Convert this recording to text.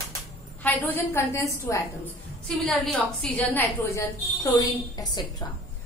Hydrogen contains 2 atoms. Similarly, oxygen, nitrogen, chlorine, etc.